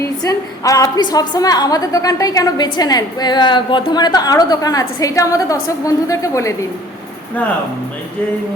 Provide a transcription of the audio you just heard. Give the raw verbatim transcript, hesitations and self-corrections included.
দিয়েছেন। আর আপনি সবসময় আমাদের দোকানটাই কেন বেছে নেন? আহ, বর্ধমানে তো আরও দোকান আছে, সেইটা আমাদের দর্শক বন্ধুদেরকে বলে দিন। না, এই যে।